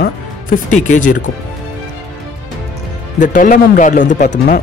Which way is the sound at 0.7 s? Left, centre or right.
Left.